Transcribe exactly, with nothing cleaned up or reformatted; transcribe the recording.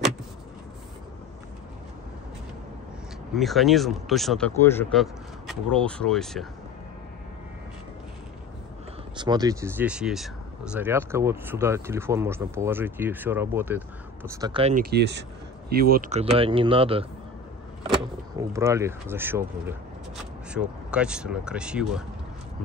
Механизм точно такой же, как в Rolls-Royce. Смотрите, здесь есть зарядка. Вот сюда телефон можно положить, и все работает. Подстаканник есть. И вот, когда не надо, убрали, защелкнули. Все качественно, красиво.